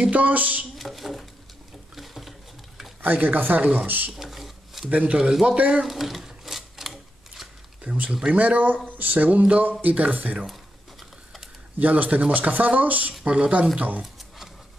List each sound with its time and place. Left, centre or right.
0.1 s speech: right
0.7 s speech: centre
2.0 s patter: centre
3.0 s speech: right
4.1 s a sound: centre
5.3 s speech: centre
5.7 s typewriter: centre
7.9 s speech: right
11.8 s speech: right
13.7 s speech: right
14.0 s a sound: centre